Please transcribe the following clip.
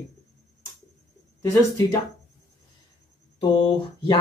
This is theta. तो यहां।